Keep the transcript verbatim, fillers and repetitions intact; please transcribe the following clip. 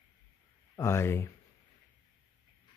I.